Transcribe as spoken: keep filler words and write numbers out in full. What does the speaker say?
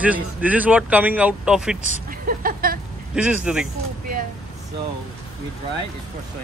This is this is what coming out of its. This is the thing. Poop, yeah. So we dry it for.